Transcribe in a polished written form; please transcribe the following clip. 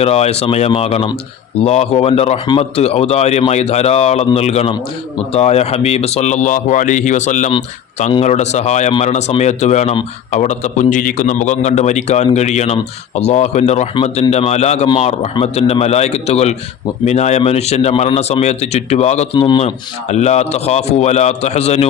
ായ സമയമാകണം. അള്ളാഹു അവന്റെ റഹ്മത്ത് ഔദാര്യമായി ധാരാളം നൽകണം. മുത്തായ ഹബീബ് സല്ലല്ലാഹു അലൈഹി വസല്ലം തങ്ങളുടെ സഹായം മരണസമയത്ത് വേണം. അവിടുത്തെ പുഞ്ചിരിക്കുന്ന മുഖം കണ്ട് മരിക്കാൻ കഴിയണം. അള്ളാഹുവിന്റെ റഹ്മത്തിന്റെ മലാഖമാർ, റഹ്മത്തിന്റെ മലായിക്കത്തുകൾ മുഅ്മിനായ മനുഷ്യന്റെ മരണസമയത്ത് ചുറ്റുഭാഗത്തു നിന്ന് അല്ലാ തഖാഫു വലാ തഹ്സനു.